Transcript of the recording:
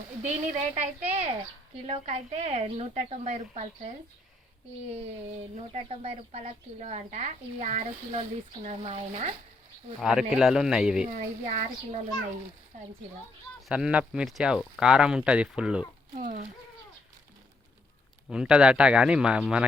దీని రేట్ అయితే కిలోకి అయితే 190 రూపాయలు ఫ్రెండ్స్. ఈ 190 రూపాయల కిలో అంట. ఇవి 6 కిలోలు తీసుకున్నాడు మా ఆయన. 6 కిలోలు ఉన్నాయి ఇవి. ఇవి 6 కిలోలు ఉన్నాయి సంచిలో. సన్నపు మిర్చి కారం ఉంటుంది ఫుల్ ఉంటుందట, కానీ మన.